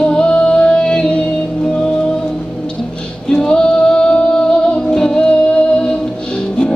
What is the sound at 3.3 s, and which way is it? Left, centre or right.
Music, centre.